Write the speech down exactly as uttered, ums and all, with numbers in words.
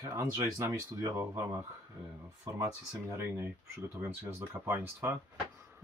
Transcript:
Andrzej z nami studiował w ramach formacji seminaryjnej przygotowującej nas do kapłaństwa.